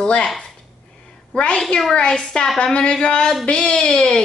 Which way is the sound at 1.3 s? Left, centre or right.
Centre.